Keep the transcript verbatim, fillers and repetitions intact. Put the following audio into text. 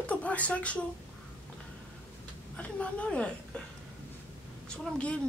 The bisexual? I did not know that. That's what I'm getting.